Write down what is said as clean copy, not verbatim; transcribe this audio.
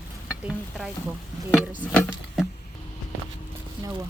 Ito yung try ko. I-rescue. Nawa.